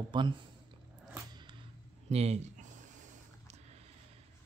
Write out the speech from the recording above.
Open ये।